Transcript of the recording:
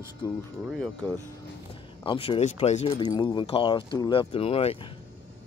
School for real, cause I'm sure this place here be moving cars through left and right.